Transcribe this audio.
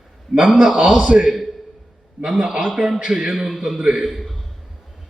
ನನ್ನ ಆಸೆ, ನನ್ನ ಆಕಾಂಕ್ಷೆ ಏನು ಅಂತಂದ್ರೆ.